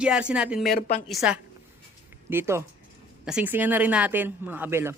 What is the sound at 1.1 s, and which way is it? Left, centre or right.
Speech, centre.